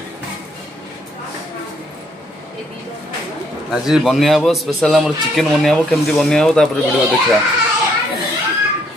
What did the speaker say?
ଆଜି ବନିଆ ହବ ସ୍ପେଶାଲ ଆମର ଚିକେନ ବନିଆ ହବ। କେମିତି ବନିଆ ହବ ତାପରେ ଭିଡ଼ିଓ ଦେଖିବା।